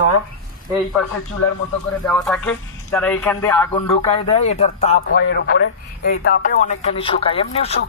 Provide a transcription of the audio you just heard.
এই পাশে চুলার মতো করে দেওয়া থাকে, তারা এখান দিয়ে আগুন ঢুকায় দেয়, এটার তাপ হয় এর উপরে, এই তাপে অনেকখানি শুকায়, এমনিও।